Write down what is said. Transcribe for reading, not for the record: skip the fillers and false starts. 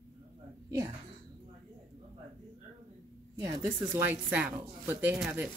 Yeah. Yeah, this is light saddle, but they have it.